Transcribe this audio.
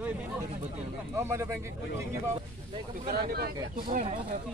Oh, ada pancake kucing di bawah. Tukeran, oh berarti.